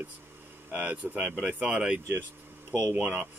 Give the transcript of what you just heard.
It's a time, but I thought I'd just pull one off.